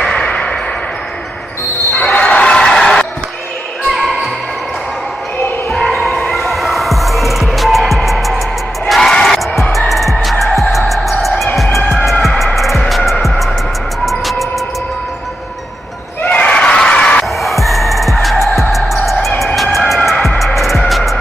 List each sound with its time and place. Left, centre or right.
0.0 s a sound: centre
2.0 s basketball bounce: left
3.9 s basketball bounce: centre
5.7 s a sound: centre
6.3 s music: centre
16.2 s screaming: left
17.4 s music: centre